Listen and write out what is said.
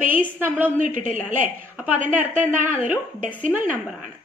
Base നമ്മളൊന്നും ഇട്ടിട്ടില്ല അല്ലേ? അപ്പൊ അതിന്റെ അർത്ഥം എന്താണ്? അതൊരു ഡെസിമൽ നമ്പർ ആണ്.